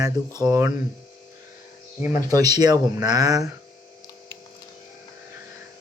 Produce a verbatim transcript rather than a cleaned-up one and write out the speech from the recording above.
ทุกคน นี่มันโซเชียลผมนะ